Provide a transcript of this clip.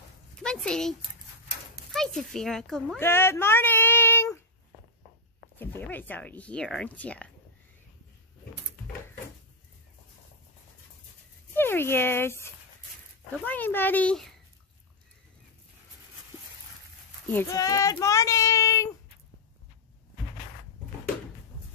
Come on, sweetie. Hi, Zafira. Good morning. Good morning. Zafira's already here, aren't you? There he is. Good morning, buddy. Good morning.